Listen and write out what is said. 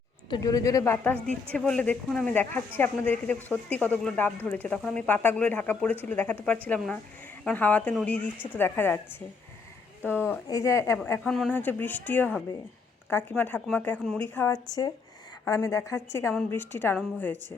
তো জোরে জোরে বাতাস দিচ্ছে বলে দেখুন আমি দেখাচ্ছি আপনাদেরকে যে সত্যি কতগুলো ডাব ধরেছে। তখন আমি পাতাগুলো ঢাকা পড়েছিল, দেখাতে পারছিলাম না, এখন হাওয়াতে নড়িয়ে দিচ্ছে তো দেখা যাচ্ছে। তো এই যে এখন মনে হচ্ছে বৃষ্টিও হবে। কাকিমা ঠাকুমাকে এখন মুড়ি খাওয়াচ্ছে, আর আমি দেখাচ্ছি কেমন বৃষ্টিটা আরম্ভ হয়েছে।